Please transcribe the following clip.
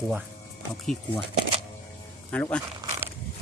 กลัวเขาขี้กลัว มาลูกอ่ะ